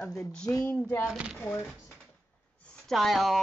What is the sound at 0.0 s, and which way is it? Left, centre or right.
Speech, left.